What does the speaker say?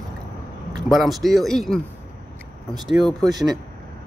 But I'm still eating. I'm still pushing it.